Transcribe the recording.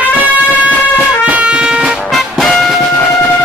(no speech)